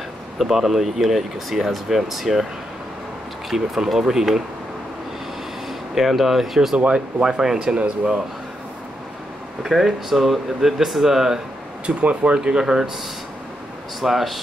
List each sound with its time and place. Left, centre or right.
0.4 s speech: centre
3.4 s speech: centre
5.9 s speech: centre
6.8 s speech: right
9.6 s speech: centre
11.8 s speech: right
12.4 s speech: centre
14.0 s speech: centre